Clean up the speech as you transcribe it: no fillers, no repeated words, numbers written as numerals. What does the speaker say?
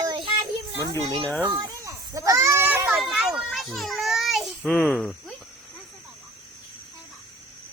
มันอยู่ในน้ำ แล้วก็ ไม่เห็นเลย อืม